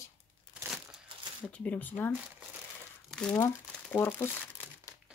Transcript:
Давайте берем сюда. О, корпус.